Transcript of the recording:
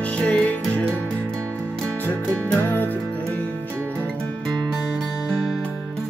Angel took another angel home.